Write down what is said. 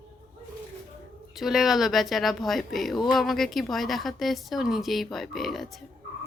চলে গেল বেচারা ভয় পেয়ে। ও আমাকে কি ভয় দেখাতে এসছে, ও নিজেই ভয় পেয়ে গেছে।